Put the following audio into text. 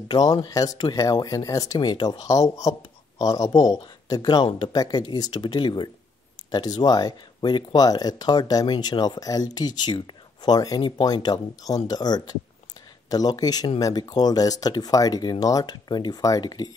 Drone has to have an estimate of how up or above the ground the package is to be delivered. That is why we require a third dimension of altitude for any point on the earth. The location may be called as 35 degree north, 25 degree